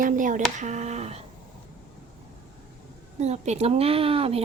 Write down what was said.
ยามแล้วเด้อค่ะ เนื้อเป็ดงามๆพี่